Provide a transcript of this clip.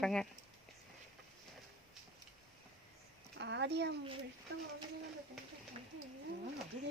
ഇറങ്ങാൻ. ആദ്യം.